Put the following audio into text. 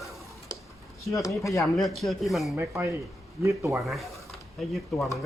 เชือกนี้พยายามเลือกเชือกที่มันไม่ค่อยยืดตัวนะ ถ้ายืดตัวมัน